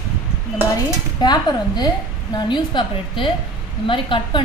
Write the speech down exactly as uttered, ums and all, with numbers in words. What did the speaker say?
இந்த மாதிரி பேப்பர் வந்து நான் நியூஸ் பேப்பர் எடுத்து இந்த மாதிரி கட் பண்ணி.